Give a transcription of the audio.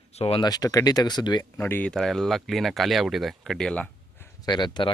So ಒಂದಷ್ಟು ಕಡ್ಡಿ ತೆಗೆಸಿದ್ವಿ ನೋಡಿ, ಈ ಥರ ಎಲ್ಲ ಕ್ಲೀನಾಗಿ ಖಾಲಿ ಆಗ್ಬಿಟ್ಟಿದೆ ಕಡ್ಡಿ ಎಲ್ಲ. ಸೊ ಈ ಥರ.